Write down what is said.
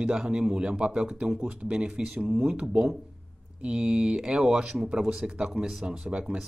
Da Hahnemühle. É um papel que tem um custo-benefício muito bom e é ótimo para você que está começando. Você vai começar